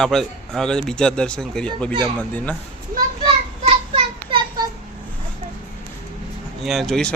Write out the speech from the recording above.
આપણે આગળ બીજા દર્શન કરીએ આપણે બીજા મંદિરના. અહીંયા જોઈ.